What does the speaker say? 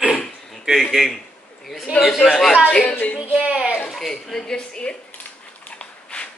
Okay, game. Eat na, eat. Challenge begin. Okay. Just eat.